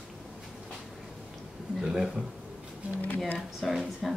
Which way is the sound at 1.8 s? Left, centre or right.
Centre.